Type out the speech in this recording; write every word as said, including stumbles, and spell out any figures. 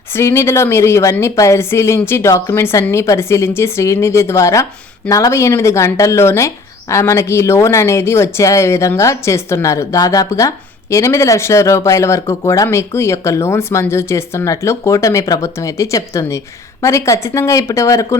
శ్రీనిధిలో మీరు ఇవన్నీ పరిశీలించి, డాక్యుమెంట్స్ అన్నీ పరిశీలించి శ్రీనిధి ద్వారా నలభై ఎనిమిది గంటల్లోనే మనకి ఈ లోన్ అనేది వచ్చే విధంగా చేస్తున్నారు. దాదాపుగా ఎనిమిది లక్షల రూపాయల వరకు కూడా మీకు ఈ యొక్క లోన్స్ మంజూరు చేస్తున్నట్లు కూటమి ప్రభుత్వం అయితే చెప్తుంది. మరి ఖచ్చితంగా ఇప్పటి వరకు.